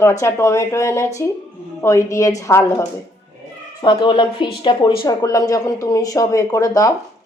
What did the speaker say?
কাঁচা টমেটো এনেছি, ওই দিয়ে ঝাল হবে। মাকে বললাম ফ্রিজটা পরিষ্কার করলাম যখন, তুমি সব এ করে দাও।